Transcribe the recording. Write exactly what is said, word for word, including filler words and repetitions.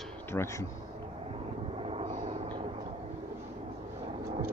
Direction.